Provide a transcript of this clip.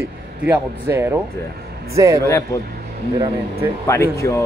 Tiriamo 0. 0. Tempo veramente parecchio.